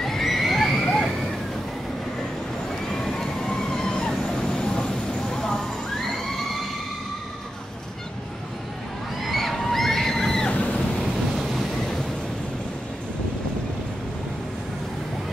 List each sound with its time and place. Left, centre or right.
0.0 s neigh: centre
2.9 s train: centre
4.3 s vehicle: centre
6.0 s a sound: centre
9.2 s a sound: centre
10.5 s ocean: left
11.3 s waves: centre